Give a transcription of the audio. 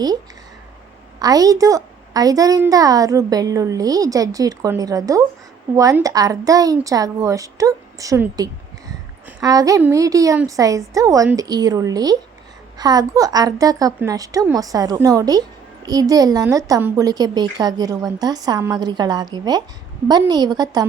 5ರಿಂದ 6 ಬೆಳ್ಳುಳ್ಳಿ ಜಜ್ಜಿ ಇಟ್ಕೊಂಡಿರೋದು, ಒಂದು ಅರ್ಧ ಇಂಚ್ ಆಗುವಷ್ಟು ಶುಂಠಿ, ಹಾಗೆ ಮೀಡಿಯಮ್ ಸೈಜ್ದು ಒಂದು ಈರುಳ್ಳಿ ಹಾಗೂ ಅರ್ಧ ಕಪ್ನಷ್ಟು ಮೊಸರು. ನೋಡಿ, ಇದೆಲ್ಲನೂ ತಂಬುಳಿಗೆ ಬೇಕಾಗಿರುವಂತಹ ಸಾಮಗ್ರಿಗಳಾಗಿವೆ. ಬನ್ನಿ ಇವಾಗ.